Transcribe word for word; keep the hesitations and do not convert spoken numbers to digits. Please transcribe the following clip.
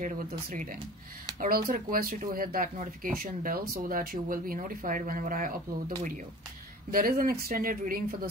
With this reading. I would also request you to hit that notification bell so that you will be notified whenever I upload the video. There is an extended reading for the